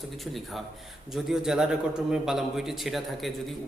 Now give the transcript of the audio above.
কিছু লেখা হয়। যদিও জেলা রেকর্ড রুমে বালাম বইটি ছেঁড়া থাকে, যদি।